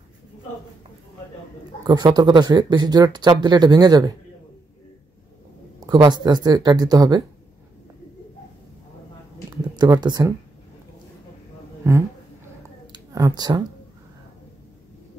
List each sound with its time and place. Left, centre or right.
1.9 s speech: centre
5.8 s speech: centre
9.8 s speech: centre
12.9 s speech: centre